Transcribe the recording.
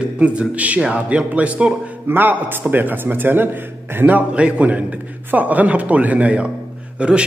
تنزل الشعار ديال بلاي ستور مع التطبيقات مثلا، هنا غيكون عندك. فغنهبطوا لهنايا.